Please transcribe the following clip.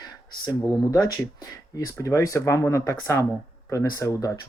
Символом удачі. І сподіваюся, вам вона так само принесе удачу.